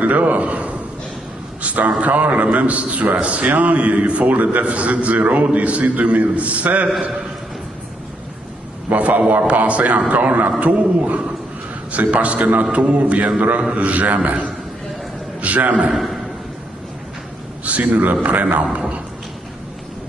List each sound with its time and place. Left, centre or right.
0.0 s a man's voice: right
8.9 s a man's voice: right
15.4 s a sound: right
15.9 s a man's voice: centre
17.6 s a man's voice: right
18.6 s a man's voice: right